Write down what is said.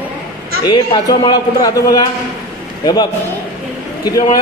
ए, पाचवा माळा कुठं राहतो बघा. हे बघ, कितव्या माळ्यावर?